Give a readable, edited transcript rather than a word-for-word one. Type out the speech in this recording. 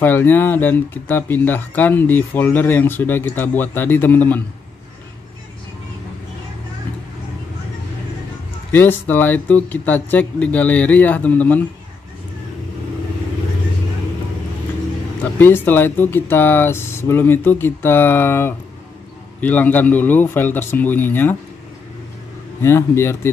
Filenya dan kita pindahkan di folder yang sudah kita buat tadi teman-teman. Oke, setelah itu kita cek di galeri ya teman-teman. Tapi setelah itu sebelum itu kita hilangkan dulu file tersembunyinya ya, biar tidak.